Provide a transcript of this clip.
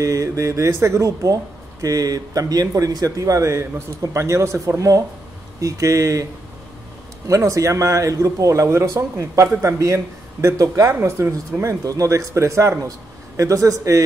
De este grupo que también por iniciativa de nuestros compañeros se formó y que, bueno, se llama el grupo Laudero Son, como parte también de tocar nuestros instrumentos, ¿no? De expresarnos. Entonces,